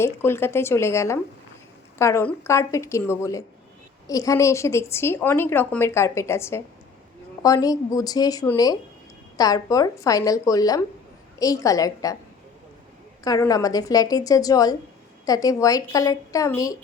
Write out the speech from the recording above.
কলকাতায় চলে গেলাম, কারণ কার্পেট কিনবো বলে। এখানে এসে দেখছি অনেক রকমের কার্পেট আছে। অনেক বুঝে শুনে তারপর ফাইনাল করলাম এই কালারটা, কারণ আমাদের ফ্ল্যাটের যা জল, তাতে হোয়াইট কালারটা আমি।